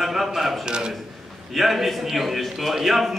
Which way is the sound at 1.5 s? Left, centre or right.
Centre.